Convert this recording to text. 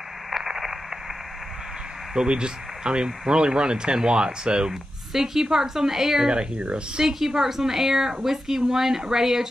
But we just, I mean, we're only running 10 watts, so. CQ Parks on the air. They gotta hear us. CQ Parks on the air. Whiskey 1 Radio.